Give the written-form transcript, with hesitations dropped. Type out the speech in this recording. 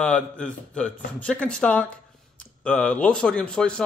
Is some chicken stock, low sodium soy sauce.